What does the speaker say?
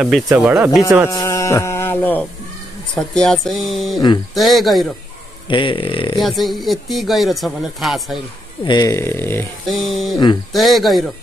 बिचबाट बिचमा कालो छ त्यहाँ चाहिँ त्यही गहिरो। ए। त्यहाँ चाहिँ यति गहिरो छ भनेर थाहा छैन। ए। चाहिँ त्यही गहिरो।